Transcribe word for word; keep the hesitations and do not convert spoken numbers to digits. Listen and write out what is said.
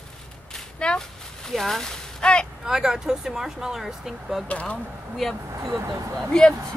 Now? Yeah. Alright. I got a toasted marshmallow or a stink bug, but I don't, we have two of those left. We have two.